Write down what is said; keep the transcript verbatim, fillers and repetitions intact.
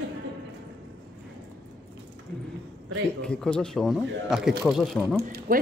Prego. Che, che cosa sono? A che cosa sono?